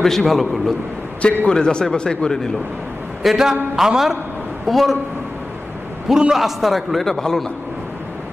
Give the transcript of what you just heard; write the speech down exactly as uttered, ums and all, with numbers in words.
বেশি ভালো করলো, চেক করে যাচাই বাছাই করে নিল, এটা আমার উপর পূর্ণ আস্থা রাখলো, এটা ভালো না।